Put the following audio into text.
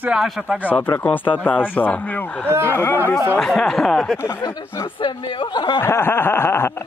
Você acha, tá, Só pra constatar só. É meu. Eu também vou dormir sozinho. Isso é meu.